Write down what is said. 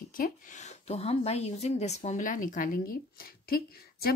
ठीक है, तो हम by using this formula निकालेंगे। ठीक, जब।